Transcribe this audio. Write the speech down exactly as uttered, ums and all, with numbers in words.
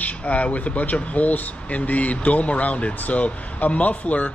Uh, with a bunch of holes in the dome around it. So a muffler.